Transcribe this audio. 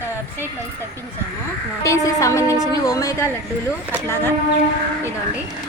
వెబ్సైట్లో నుంచి తెప్పించాము. ప్రోటీన్స్కి సంబంధించిన ఒమేగా లడ్డూలు అట్లాగా ఇదండి.